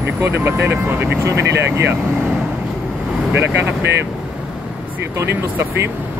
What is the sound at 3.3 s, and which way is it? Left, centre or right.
Speech, right.